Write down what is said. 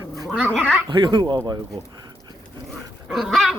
아, 여기 와봐, 이거.